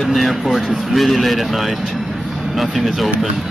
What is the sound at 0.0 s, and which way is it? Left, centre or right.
Speech, centre.